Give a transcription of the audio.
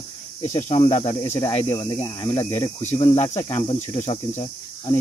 यसरी श्रमदाताहरू यसरी आइदियो भनेदेखि हामीलाई धेरै खुसी पनि लाग्छ, काम पनि छिटो सकिन्छ। अनि।